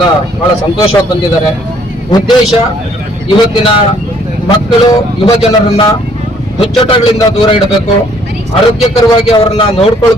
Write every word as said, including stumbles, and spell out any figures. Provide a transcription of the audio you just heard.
ಬಹಳ ಸಂತೋಷವಾಗಿ ಬಂದಿದ್ದಾರೆ. ಉದ್ದೇಶ ಇವತ್ತಿನ ಮಕ್ಕಳು, ಯುವ ಜನರನ್ನ ದುಶ್ಚಟಗಳಿಂದ ದೂರ ಇಡಬೇಕು, ಆರೋಗ್ಯಕರವಾಗಿ ಅವರನ್ನ ನೋಡ್ಕೊಳ್ಬೇಕು.